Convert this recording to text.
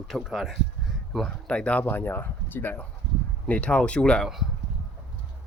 ထုတ်ထားတယ်ဒီမှာတိုက်သားပါညာကြည့်လိုက်အောင်နေထားကိုရှိုးလိုက်အောင်။